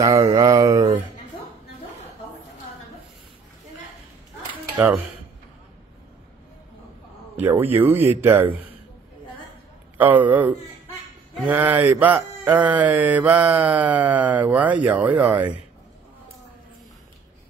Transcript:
Trời ơi. Đâu? Giỏi dữ vậy trời. 2 3 2 3, quá giỏi rồi.